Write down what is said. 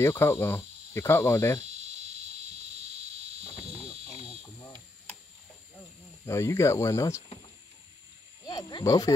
Your coat gone. Your coat gone, Daddy. No, you got one, don't you? Yeah, both of